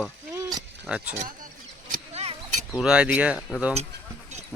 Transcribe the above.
আচ্ছা, পুরা এদিকে একদম।